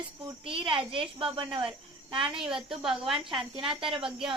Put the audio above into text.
ಸ್ಫೂರ್ತಿ ರಾಜೇಶ್ ಬಾಬಣ್ಣವರ್. ನಾನು ಇವತ್ತು ಭಗವಾನ್ ಶಾಂತಿನಾಥರ ಬಗ್ಗೆ.